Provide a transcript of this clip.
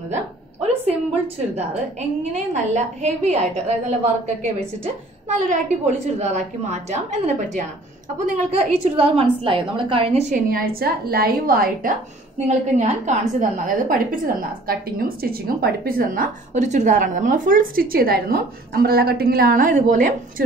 ഒരു സിമ്പിൾ ചുരിദാർ എങ്ങനെ നല്ല ഹെവി ആയിട്ട്, അതായത് നല്ല വർക്കൊക്കെ വെച്ചിട്ട് നല്ലൊരു അടിപൊളി ചുരിദാറാക്കി മാറ്റാം എന്നതിനെ പറ്റിയാണ്. അപ്പോൾ നിങ്ങൾക്ക് ഈ ചുരിദാർ മനസ്സിലായോ? നമ്മൾ കഴിഞ്ഞ ശനിയാഴ്ച ലൈവായിട്ട് നിങ്ങൾക്ക് ഞാൻ കാണിച്ചു തന്ന, അതായത് പഠിപ്പിച്ചു തന്ന, കട്ടിങ്ങും സ്റ്റിച്ചിങ്ങും പഠിപ്പിച്ചു തന്ന ഒരു ചുരിദാറാണ്. നമ്മൾ ഫുൾ സ്റ്റിച്ച് ചെയ്തായിരുന്നു. അംബ്രല്ല കട്ടിങ്ങിലാണ് ഇതുപോലെ.